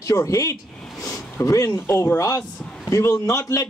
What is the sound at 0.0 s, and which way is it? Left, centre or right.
A man's voice, left.